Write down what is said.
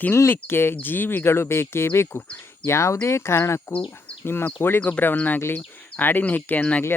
ತಿನ್ನಲಿಕ್ಕೆ ಜೀವಿಗಳು ಬೇಕೇ ಬೇಕು. ಯಾವುದೇ ಕಾರಣಕ್ಕೂ ನಿಮ್ಮ ಕೋಳಿ ಗೊಬ್ಬರವನ್ನಾಗಲಿ, ಆಡಿನ ಹಿಕ್ಕೆಯನ್ನಾಗಲಿ.